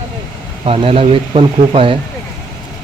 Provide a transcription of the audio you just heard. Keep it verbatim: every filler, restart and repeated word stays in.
पाण्याला वेग पण खूप आहे.